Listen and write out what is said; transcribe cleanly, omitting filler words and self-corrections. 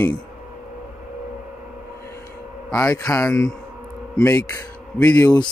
I can make videos.